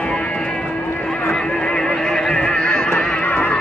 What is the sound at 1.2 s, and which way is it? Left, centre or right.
Horse, centre.